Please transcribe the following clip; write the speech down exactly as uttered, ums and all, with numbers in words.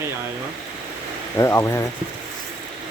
เออเอาไปให้ไหม